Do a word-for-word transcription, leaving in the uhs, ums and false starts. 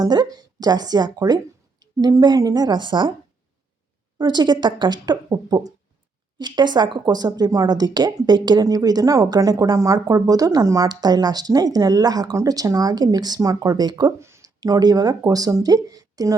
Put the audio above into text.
ಅಂದರೆ ಜಾಸ್ತಿ ಹಾಕ್ಕೊಳ್ಳಿ. ನಿಂಬೆಹಣ್ಣಿನ ರಸ, ರುಚಿಗೆ ತಕ್ಕಷ್ಟು ಉಪ್ಪು. ಇಷ್ಟೇ ಸಾಕು ಕೋಸಂಬರಿ ಮಾಡೋದಕ್ಕೆ. ಬೇಕಿದ್ರೆ ನೀವು ಇದನ್ನು ಒಗ್ಗರಣೆ ಕೂಡ ಮಾಡ್ಕೊಳ್ಬೋದು, ನಾನು ಮಾಡ್ತಾಯಿಲ್ಲ ಅಷ್ಟೇ. ಇದನ್ನೆಲ್ಲ ಹಾಕ್ಕೊಂಡು ಚೆನ್ನಾಗಿ ಮಿಕ್ಸ್ ಮಾಡ್ಕೊಳ್ಬೇಕು. ನೋಡಿ, ಇವಾಗ ಕೋಸಂಬರಿ ತಿನ್ನೋ.